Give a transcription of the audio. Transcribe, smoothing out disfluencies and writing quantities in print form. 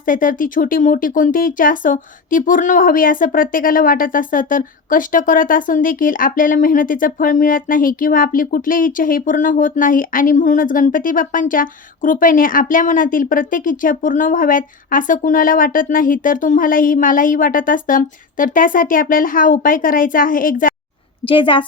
तर ती छोटी मोठी कोणतीही इच्छा असो, ती पूर्ण व्हावी असं प्रत्येकाला वाटत असतं. तर कष्ट करत असून देखील आपल्याला मेहनतीचं फळ मिळत नाही किंवा आपली कुठलीही इच्छा ही पूर्ण होत नाही आणि म्हणूनच गणपती बाप्पांच्या कृपेने आपल्या मनातील प्रत्येक इच्छा पूर्ण व्हाव्यात असं कुणाला वाटत नाही, तर तुम्हालाही मलाही वाटत असतं. तर त्यासाठी आपल्याला हा उपाय करायचा आहे. एक जे.